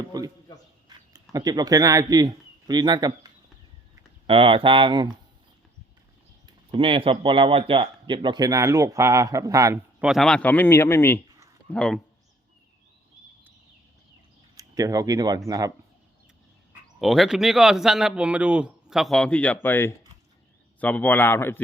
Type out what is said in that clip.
มาเก็บดอกแคนา FC พอดีนัดกับ ทาง คุณแม่สปปลาวว่าจะเก็บดอกแคนาลวกพารับประทานเพราะทางบ้านเขาไม่มีครับไม่มีนะครับผม เก็บให้เขากินก่อนนะครับ โอเคคลิปนี้ก็สั้นๆนะครับผมมาดูข้าวของที่จะไปสปปลาวนะครับ FC.